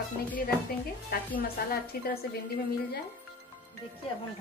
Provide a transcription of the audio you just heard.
पकने के लिए रख देंगे ताकि मसाला अच्छी तरह से भिंडी में मिल जाए। देखिए अब हम।